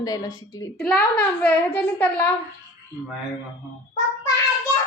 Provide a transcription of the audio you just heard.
द्यायला शिकली. ते लाव ना, ह्याच्याने तर लाव. नाही ना.